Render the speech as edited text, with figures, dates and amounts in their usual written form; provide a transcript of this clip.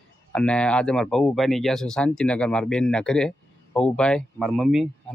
અને આજે મારા ભવુભાઈની ગયા છે શાંતિનગર મારા બેનના ઘરે. ભવુભાઈ, મારા મમ્મી.